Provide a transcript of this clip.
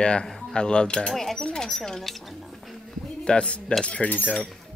Yeah, I love that. Wait, I think I'm feeling this one though. That's pretty dope.